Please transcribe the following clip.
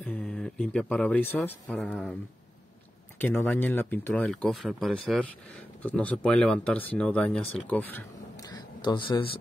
limpiaparabrisas para que no dañen la pintura del cofre. Al parecer, pues no se puede levantar si no dañas el cofre. Entonces